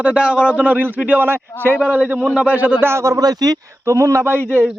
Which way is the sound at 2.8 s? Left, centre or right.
Right.